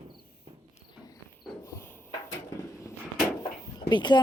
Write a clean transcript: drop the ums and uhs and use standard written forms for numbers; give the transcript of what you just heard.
ปิดเครื่อง